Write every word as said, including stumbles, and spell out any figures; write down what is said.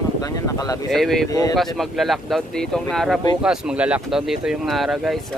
Ganyan nakalagay sa Eh, bukas magla-lockdown dito ang Nara bukas. Magla-lockdown dito yung Nara, guys.